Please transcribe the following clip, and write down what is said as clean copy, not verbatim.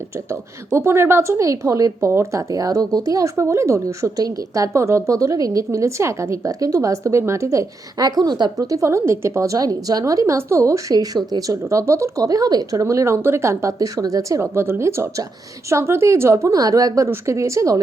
নেতৃত্ব। উপনির্বাচনে এই ফলের পর তাতে আরও গতি আসবে বলে দলীয় সূত্রে ইঙ্গিত। তারপর রদবদলের ইঙ্গিত মিলেছে একাধিকবার, কিন্তু বাস্তবের মাটিতে এখনও তার প্রতিফলন দেখতে পাওয়া যায়নি। জানুয়ারি মাস তো শেষ হতে চলল, রদবদল কবে হবে? তৃণমূলের অন্তরে কান পাততে শোনা যাচ্ছে রদবদল নিয়ে চর্চা। সম্প্রতি এই জল্পনা আরও একবার উস্কে দিয়েছে দলের।